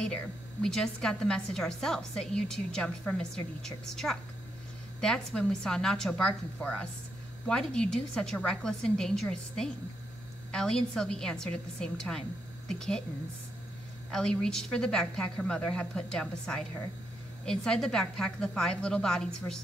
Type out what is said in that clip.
Later, we just got the message ourselves that you two jumped from Mr. Dietrich's truck. That's when we saw Nacho barking for us. Why did you do such a reckless and dangerous thing? Ellie and Sylvie answered at the same time. The kittens. Ellie reached for the backpack her mother had put down beside her. Inside the backpack, the five little bodies were